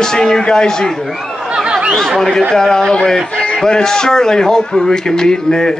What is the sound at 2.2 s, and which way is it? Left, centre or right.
Speech, centre.